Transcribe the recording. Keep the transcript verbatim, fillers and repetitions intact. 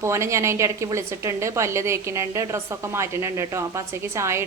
ഓനെ ഞാൻ അതിന്റെ ഇടയ്ക്ക് വിളിച്ചിട്ടുണ്ട്, പല്ല് തേക്കുന്നുണ്ട്, ഡ്രസ്സൊക്കെ മാറ്റുന്നുണ്ട് കേട്ടോ. അപ്പോൾ അച്ഛയ്ക്ക് ചായ.